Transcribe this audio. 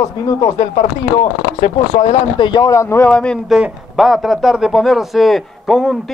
Minutos del partido, se puso adelante y ahora nuevamente va a tratar de ponerse con un